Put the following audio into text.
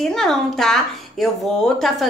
Não, tá? Eu vou tá fazendo.